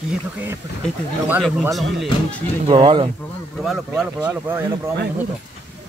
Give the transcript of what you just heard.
¿Y esto qué es? Este dice que es un chile, un chile. Probalo. Probalo, probalo, probalo, probalo, ya lo probamos nosotros.